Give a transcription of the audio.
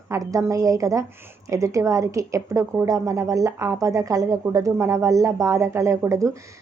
అర్థమయ్యాయి కదా. ఎదుటివారికి ఎప్పుడు కూడా మన వల్ల ఆపద కలగకూడదు, మన వల్ల బాధ కలగకూడదు.